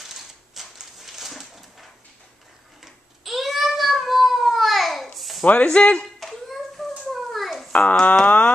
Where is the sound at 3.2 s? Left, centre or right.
Centre.